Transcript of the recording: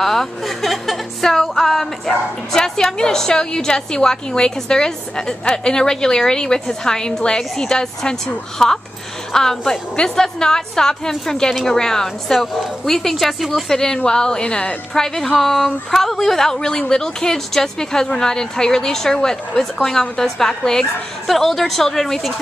So, Jesse, I'm going to show you Jesse walking away because there is an irregularity with his hind legs. He does tend to hop, but this does not stop him from getting around. So we think Jesse will fit in well in a private home, probably without really little kids, just because we're not entirely sure what was going on with those back legs. But older children, we think